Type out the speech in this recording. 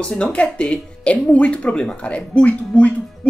Você não quer ter, é muito problema, cara. É muito, muito,